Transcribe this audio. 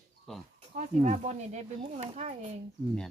ก็สิว่าบนนี่ได้ไปมุงหลังคาเอง แม่น